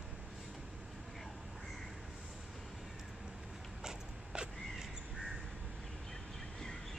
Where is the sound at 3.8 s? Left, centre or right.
Centre.